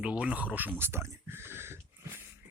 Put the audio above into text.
Доволі хорошому стані.